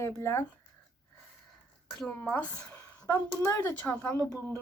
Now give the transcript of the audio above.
Bilen kırılmaz. Ben bunları da çantamda bulundururum.